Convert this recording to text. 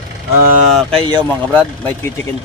Kay iyo, mga kabrad, may chichikin.